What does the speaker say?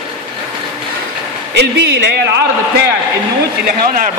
ال B اللي هي العرض بتاع ال notch اللي إحنا قلنا.